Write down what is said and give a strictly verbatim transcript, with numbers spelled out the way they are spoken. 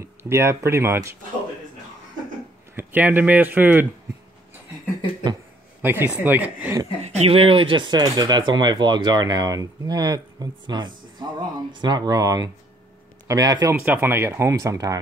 Yeah, pretty much. That's all it is now. Camden made us food. Like he's like, he literally just said that that's all my vlogs are now, and eh, that's not. It's, it's not wrong. It's not wrong. I mean, I film stuff when I get home sometimes.